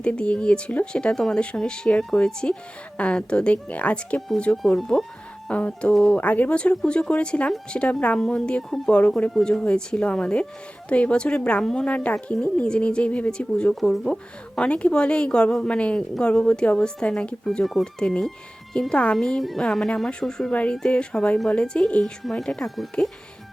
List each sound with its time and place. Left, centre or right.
0.0 s a woman's voice: centre
4.8 s speech: centre
5.5 s a woman's voice: centre
6.1 s a woman's voice: left
13.7 s a woman's voice: centre
22.2 s a woman's voice: centre